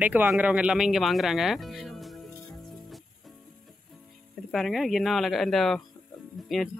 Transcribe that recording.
கடைக்கு வாங்குறவங்க எல்லாமே இங்கே வாங்குறாங்க. இது பாருங்கள், என்ன அழகா இந்த.